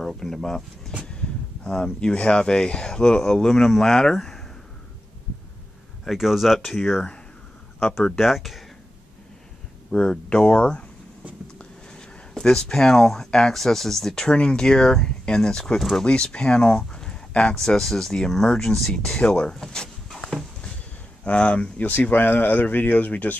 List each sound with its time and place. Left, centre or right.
0.0 s speech: centre
1.0 s speech: centre
6.0 s speech: centre
6.8 s speech: centre
8.2 s speech: centre
9.8 s speech: centre
17.6 s speech: centre
20.1 s a sound: centre
21.2 s speech: left